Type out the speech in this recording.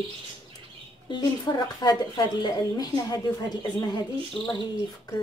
اللي مفرق في هاد المحنة هذه وفي هاد الأزمة هذه. الله يفك.